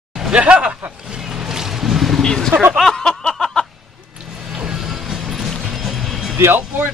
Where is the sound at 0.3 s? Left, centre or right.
Right.